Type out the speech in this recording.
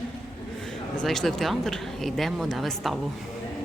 Зайшли в театр, йдемо на виставу.